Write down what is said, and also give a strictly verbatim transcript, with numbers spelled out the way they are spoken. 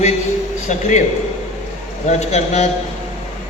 सक्रिय राजकारणात.